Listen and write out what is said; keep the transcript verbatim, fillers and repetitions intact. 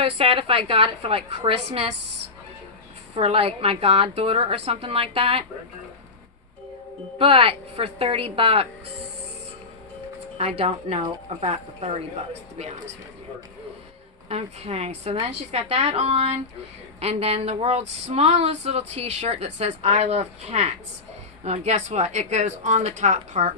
So sad if I got it for like Christmas for like my goddaughter or something like that. But for thirty bucks, I don't know about the thirty bucks, to be honest with you. Okay, so then she's got that on. And then the world's smallest little t-shirt that says, I love cats. Well, guess what? It goes on the top part.